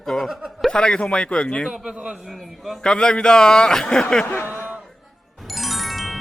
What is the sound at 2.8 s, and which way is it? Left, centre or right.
A man's voice, centre.